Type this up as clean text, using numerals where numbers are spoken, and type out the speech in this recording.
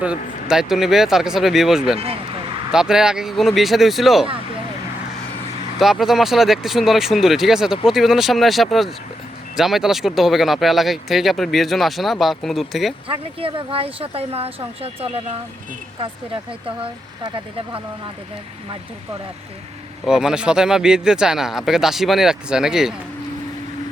আপনার দায়িত্ব নেবে, তার কাছে আপনি বিয়ে বসবেন। হ্যাঁ। তো আপনার আগে কি কোনো বিয়ে শাদী হয়েছিল? না, বিয়ে হয়নি। তো আপনার তো মাশাআল্লাহ দেখতে সুন্দর, অনেক সুন্দরী, ঠিক আছে। তো প্রতিবেদনের সামনে এসে আপনার জামাই তালাশ করতে হবে কেন? আপনার এলাকা থেকে কি আপনার বিয়ের জন্য আসে না বা কোনো দূর থেকে? থাকলে কি হবে ভাই, সতাই মা সংসার চলে না, কাজ করে খাইতে হয়, টাকা দিলে ভালো, না দিলে মারধর করে আর কি। ও মানে সতাই মা বিয়ে দিতে চায় না, আপনাকে দাসী বানিয়ে রাখতে চায় নাকি? হ্যাঁ।